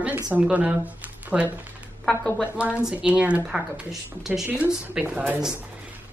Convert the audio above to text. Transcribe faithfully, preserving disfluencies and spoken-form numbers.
So I'm gonna put a pack of wet ones and a pack of tissues because